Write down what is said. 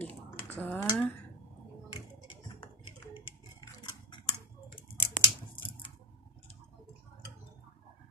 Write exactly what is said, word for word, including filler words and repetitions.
Tiga.